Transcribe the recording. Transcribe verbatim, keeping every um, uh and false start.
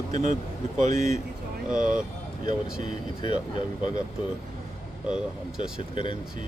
पद्धतीनं दिपाळी अ, यावर्षी इथे या विभागात अ, आमच्या शेतकऱ्यांची.